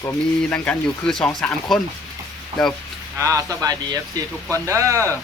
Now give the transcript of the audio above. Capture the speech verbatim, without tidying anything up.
ก็มีนั่งกันอยู่คือสองสามคน แล้ว อ่าสบายดี เอฟ ซี ทุกคนเด้อ